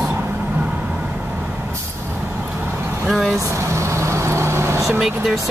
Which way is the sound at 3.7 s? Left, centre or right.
Right.